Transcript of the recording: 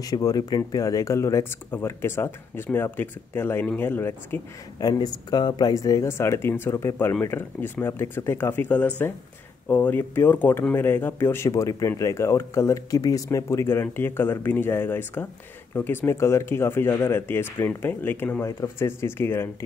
Shibori print पे आ जाएगा Lorex work के साथ, जिसमें आप देख सकते हैं लाइनिंग है लोरेक्स की। एंड इसका प्राइस रहेगा 350 रुपये पर मीटर, जिसमें आप देख सकते हैं काफ़ी कलर्स हैं और ये प्योर कॉटन में रहेगा, pure shibori print रहेगा। और कलर की भी इसमें पूरी गारंटी है, कलर भी नहीं जाएगा इसका, क्योंकि इसमें कलर की काफ़ी ज़्यादा रहती है इस प्रिंट में, लेकिन हमारी तरफ से इस चीज़ की गारंटी।